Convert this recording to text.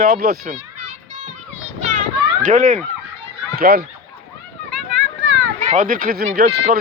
Ablasın. Gelin. Gel. Hadi kızım, geç kal.